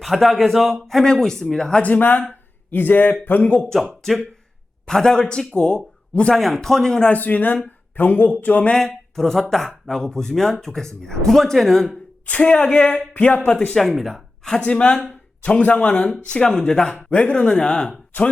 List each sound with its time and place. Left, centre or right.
0.0 s a man's voice: centre
1.8 s speech: left
4.9 s speech: centre
6.3 s speech: centre
7.1 s speech: left
8.7 s speech: centre
12.2 s speech: left
13.7 s speech: centre
14.6 s speech: left